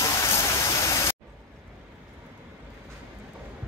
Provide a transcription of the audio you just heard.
(no speech)